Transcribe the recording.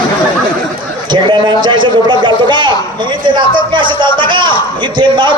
खेकड्यांना आमच्या आईच्या झोपड्यात घालतो का? मग इथे नाचत मासे चालता का? इथे नाच.